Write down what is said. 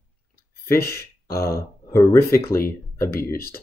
Fish are horrifically abused.